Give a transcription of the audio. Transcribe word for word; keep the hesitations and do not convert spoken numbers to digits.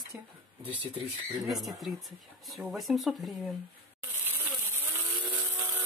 двести тридцать примерно. двести тридцать. Все, восемьсот гривен.